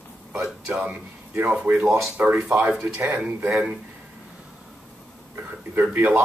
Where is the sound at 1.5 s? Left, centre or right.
Centre.